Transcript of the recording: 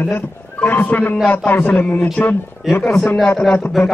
ቅርሱ ልናጣው ስለምንችል የቅርስና ጥናት ጥበቃ።